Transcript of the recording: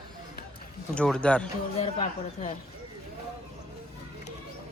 જોરદાર. જોરદાર પાપડ થાય.